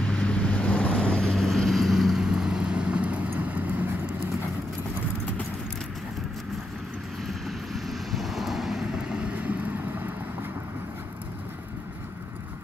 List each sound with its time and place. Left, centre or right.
0.0 s vehicle: centre
7.4 s vehicle: centre
9.5 s vehicle: right